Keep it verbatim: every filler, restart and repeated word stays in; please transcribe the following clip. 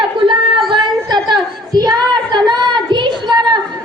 कुलावंसत सिंहासनाधीश्वर.